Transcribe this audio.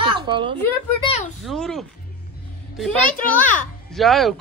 Tô te falando. Jura por Deus? Juro. Tem Você já entrou lá? Já, eu.